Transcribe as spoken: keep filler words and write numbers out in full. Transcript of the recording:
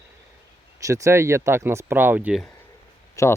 Чи це є так насправді?